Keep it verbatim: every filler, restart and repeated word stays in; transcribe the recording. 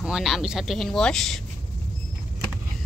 Orang nak ambil satu hand wash.